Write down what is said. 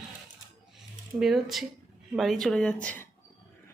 বেরোচ্ছি, বাড়ি চলে যাচ্ছে।